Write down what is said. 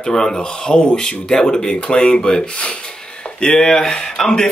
Around the whole shoe. That would have been clean, but yeah, I'm definitely.